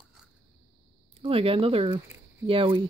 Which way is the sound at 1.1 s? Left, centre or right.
Right.